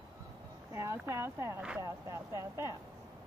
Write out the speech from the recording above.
Bow, bow, bow, bow, bow, bow, bow.